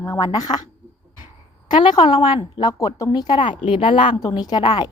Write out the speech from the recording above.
รางวัลนะคะ การแลกของรางวัลเรากดตรงนี้ก็ได้ หรือด้านล่างตรงนี้ก็ได้